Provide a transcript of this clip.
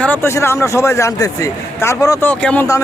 খারাপ তো সেটা আমরা সবাই জানতেছি, তারপরেও তো কেমন দামে।